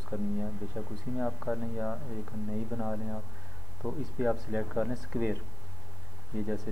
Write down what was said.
करनी है, बेशक उसी में आप कर लें या एक नई बना लें आप। तो इस पर आप सिलेक्ट कर लें स्क्वायर, ये जैसे।